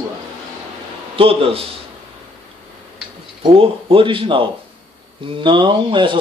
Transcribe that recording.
Todas por original. Não essas.